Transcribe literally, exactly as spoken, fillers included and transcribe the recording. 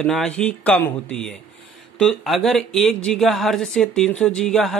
उतना ही कम होती है। तो अगर एक गीगाहर्ट्ज से तीन सौ गीगाहर्ट्ज।